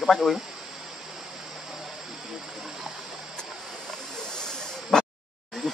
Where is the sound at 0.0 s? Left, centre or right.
Centre.